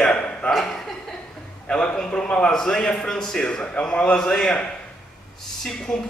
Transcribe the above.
Tá? Ela comprou uma lasanha francesa. É uma lasanha se